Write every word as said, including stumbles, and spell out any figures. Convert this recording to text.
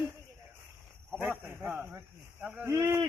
খবর আছে। হ্যাঁ।